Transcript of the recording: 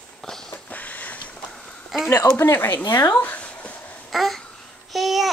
I'm gonna open it right now. Here.